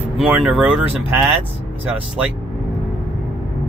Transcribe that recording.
Worn the rotors and pads. He's got a slight